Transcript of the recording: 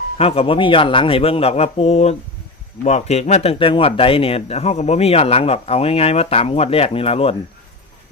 เฮาก็บ่มีย้อนหลังให้เบิ่งดอกว่าปู่ บอกถืกมาตั้งแต่งวดใดเนี่ยเฮาก็บ่มีย้อนหลังดอกเอาง่ายๆว่าตามงวดแรกนี่ล่ะล้วน